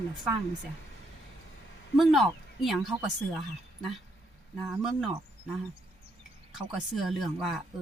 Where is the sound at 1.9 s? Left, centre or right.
Centre.